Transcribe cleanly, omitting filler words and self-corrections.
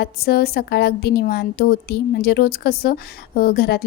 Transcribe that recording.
आज सकाळ अगदी निवांत होती. म्हणजे रोज कसं घरातले.